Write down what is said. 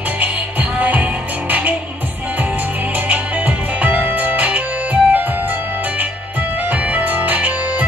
थारे बिन नहीं सरे।